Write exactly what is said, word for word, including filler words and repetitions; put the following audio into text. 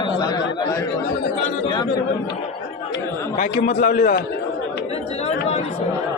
काय किंमत लावली दादा?